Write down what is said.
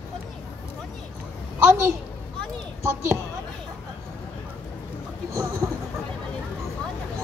언니. 바퀴.